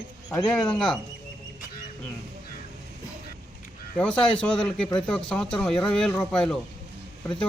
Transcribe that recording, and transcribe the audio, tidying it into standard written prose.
అదేవిధంగా వ్యవసాయ సోదరులకి ప్రతి ఒక్క సంవత్సరం 20,000 రూపాయలు ప్రతి.